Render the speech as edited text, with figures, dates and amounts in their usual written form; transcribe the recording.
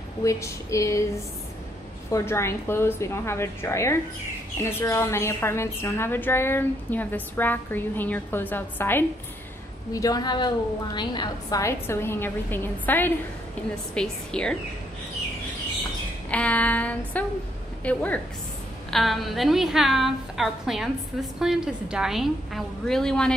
which is for drying clothes. We don't have a dryer. In Israel, many apartments don't have a dryer. You have this rack or you hang your clothes outside. We don't have a line outside, so we hang everything inside in this space here. And so it works. Then we have our plants. This plant is dying. I really wanted